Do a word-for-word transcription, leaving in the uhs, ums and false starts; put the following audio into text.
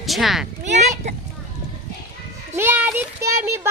छान. मी मी आदित्य, मी.